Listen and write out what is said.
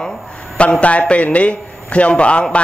ប៉ុន្តែពេលនេះខ្ញុំព្រះអង្គ។